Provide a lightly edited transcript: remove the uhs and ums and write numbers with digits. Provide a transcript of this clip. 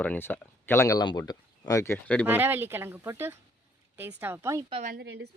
நிஷா கிழங்கெல்லாம் போட்டு. Okay, ready பண்ணு. மரவள்ளி கிழங்கு போட்டு டேஸ்ட்டாக வைப்போம். இப்போ வந்து 2.